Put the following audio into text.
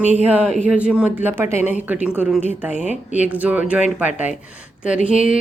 मी ह्या जे मधला पाट आहे ना, हे कटिंग करून घेत आहे. एक जो जॉईंट पार्ट आहे, तर हे.